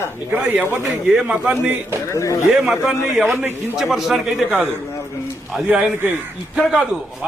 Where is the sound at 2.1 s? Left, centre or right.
Left.